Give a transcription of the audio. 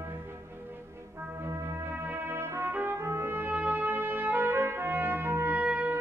(no speech)